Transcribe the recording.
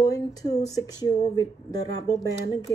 Going to secure with the rubber band again.